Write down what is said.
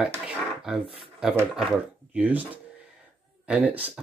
I've ever, ever used. And it's a